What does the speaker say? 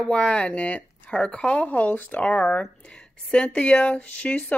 Winant. Her co-hosts are Cynthia She's